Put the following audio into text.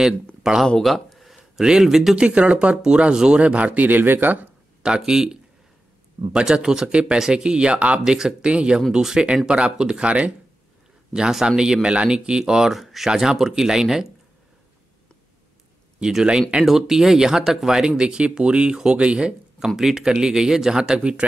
पढ़ा होगा। रेल विद्युतीकरण पर पूरा जोर है भारतीय रेलवे का, ताकि बचत हो सके पैसे की। या आप देख सकते हैं, यह हम दूसरे एंड पर आपको दिखा रहे हैं, जहां सामने ये मैलानी की और शाहजहांपुर की लाइन है। ये जो लाइन एंड होती है, यहाँ तक वायरिंग देखिए पूरी हो गई है, कंप्लीट कर ली गई है। जहाँ तक भी ट्रैक।